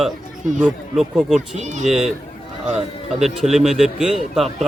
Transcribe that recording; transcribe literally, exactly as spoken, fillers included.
Lock- লক্ষ্য করছি যে আহ, তাদের ছেলে মেয়েদেরকে।